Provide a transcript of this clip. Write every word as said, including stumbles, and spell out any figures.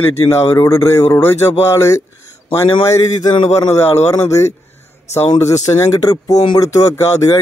ഉണ്ട്. അവരോട് ഡ്രൈവറോട് ചോദിച്ചപ്പോൾ ആള് മാന്യമായ രീതിയിൽ തന്നെയാണ് പറഞ്ഞത്. ആള് പറഞ്ഞത് സൗണ്ട് സിസ്റ്റം ഞങ്ങൾക്ക് ട്രിപ്പ് പോകുമ്പോൾ എടുത്ത് വെക്കാം, അത്.